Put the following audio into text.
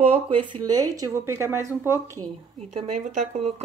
Pouco esse leite, eu vou pegar mais um pouquinho. E também vou estar colocando.